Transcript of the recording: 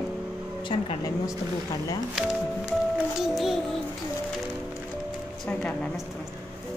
छान काढलाय, मस्त बू काढलाय, छान काढलाय, मस्त मस्त.